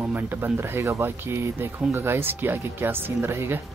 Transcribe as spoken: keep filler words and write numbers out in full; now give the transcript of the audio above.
Movement बंद रहेगा। बाकी देखूंगा गाइस कि आगे क्या सीन रहेगा।